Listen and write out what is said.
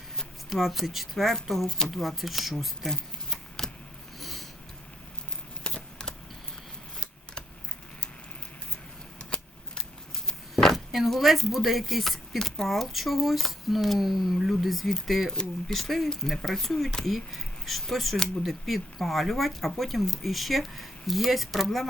З 24 по 26. Інгулець буде якийсь підпал чогось. Ну, люди звідти пішли, не працюють, і хтось щось буде підпалювати, а потім іще є проблема.